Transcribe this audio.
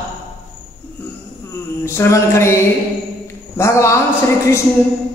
श्रवण करें। भगवान श्री कृष्ण।